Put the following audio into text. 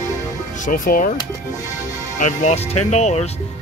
So far, I've lost $10.